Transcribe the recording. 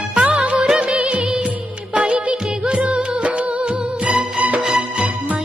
పావురమే బయటికెగురు.